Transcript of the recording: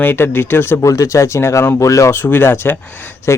এটা ডিটেলসে বলতে চাইছি না, কারণ বললে অসুবিধা আছে। সেই।